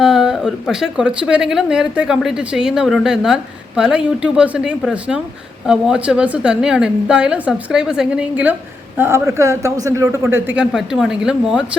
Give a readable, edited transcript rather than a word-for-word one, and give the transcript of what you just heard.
പക്ഷേ കുറച്ച് പേരെങ്കിലും നേരത്തെ കംപ്ലീറ്റ് ചെയ്യുന്നവരുണ്ട്. എന്നാൽ പല യൂട്യൂബേഴ്സിന്റെയും പ്രശ്നം വാച്ച് അവേഴ്സ് തന്നെയാണ്. എന്തായാലും സബ്സ്ക്രൈബേഴ്സ് എങ്ങനെയെങ്കിലും അവർക്ക് 1000-ലോട്ട് കൊണ്ട് എത്തിക്കാൻ പറ്റുവാണെങ്കിലും വാച്ച്